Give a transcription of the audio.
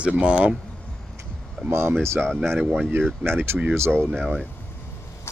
Mom. My mom is 92 years old now, and